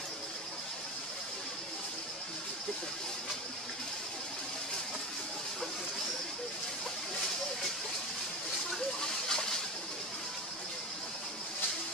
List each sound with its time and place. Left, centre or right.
9.0 s water: centre